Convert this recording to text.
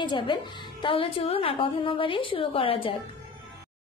যাবেন। তাহলে চলুন আর কথা না বাড়িয়ে শুরু করা যাক।